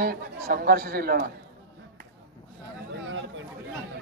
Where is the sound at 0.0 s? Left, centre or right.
Right.